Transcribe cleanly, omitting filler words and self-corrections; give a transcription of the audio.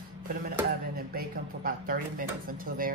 Put them in the oven and bake them for about 30 minutes until they're